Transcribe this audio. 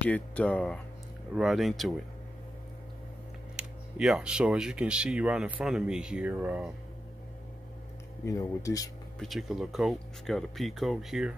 Get right into it. Yeah, so as you can see right in front of me here, you know, with this particular coat, we've got a peacoat here.